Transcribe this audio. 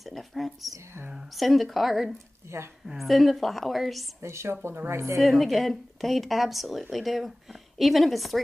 A difference. Yeah. Send the card. Yeah. Send the flowers. They show up on the right day. Send the good. They absolutely do. Even if it's 3.